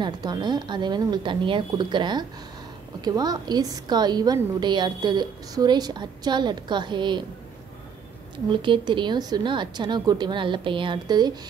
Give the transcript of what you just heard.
அர்த்தம்னு அதை வந்து உங்களுக்கு தனியாக கொடுக்குறேன், ஓகேவா? இஸ்கா இவனுடைய. அடுத்தது சுரேஷ் அச்சா லட்கா ஹே, உங்களுக்கே தெரியும். சொன்னால் அச்சானா குட், இவன் நல்ல பையன். அடுத்தது.